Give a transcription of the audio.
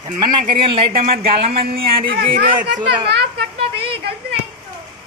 मना करियो लाइट मत घाला मत नी आ रही की रे छोरा। माफ कर दो भाई, गलती नहीं।